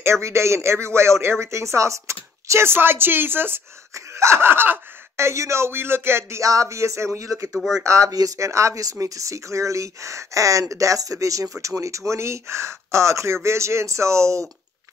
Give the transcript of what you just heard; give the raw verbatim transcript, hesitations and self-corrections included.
Every day in every way on everything sauce, just like Jesus. And you know, we look at the obvious, and when you look at the word obvious, and obvious means to see clearly, and that's the vision for twenty twenty, uh, clear vision. So